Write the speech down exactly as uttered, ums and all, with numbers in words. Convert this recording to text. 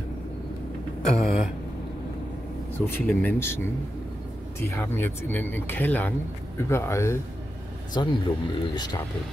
Äh, so viele Menschen, die haben jetzt in den, in Kellern überall Sonnenblumenöl gestapelt.